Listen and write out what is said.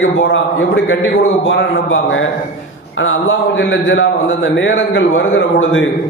போறான், எப்படி கட்டி கொடுக்க போறான்னு நினைப்பாங்க. ஆனா அல்லாஹ் ஜல்ல ஜலால் அந்தந்த நேரங்கள் வருகிற பொழுது.